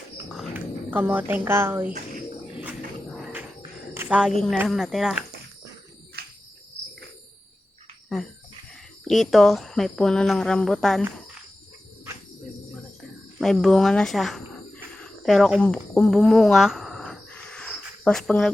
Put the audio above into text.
Kamoteng kahoy. Saging na lang natira. Yan. Dito, may puno ng rambutan. May bunga na siya. Pero kung bumunga, tapos pag